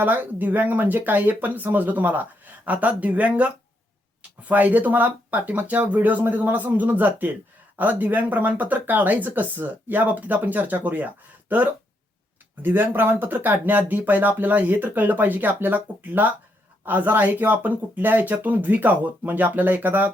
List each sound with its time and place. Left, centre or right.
0.0 s speech: right